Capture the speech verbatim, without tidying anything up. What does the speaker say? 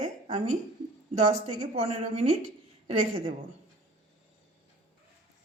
আমি দশ থেকে পনেরো মিনিট রেখে দেব।